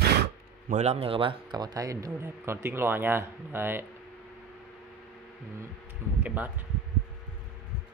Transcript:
Mới lắm nha các bác. Các bác thấy độ đẹp còn tiếng loa nha. Đấy. Một cái bát.